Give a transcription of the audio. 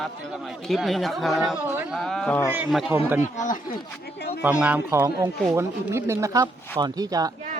คลิปนี้นะครับ ก็มาชมกัน ความงามขององค์ปู่กันอีกนิดนึงนะครับ ก่อนที่จะ